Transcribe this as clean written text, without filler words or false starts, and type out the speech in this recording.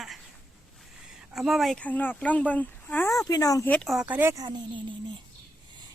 เอามาไว้ข้างนอกลองเบิงอ้าวพี่น้องเฮ็ดออกก็ได้ค่ะนี่นี่นี่นี่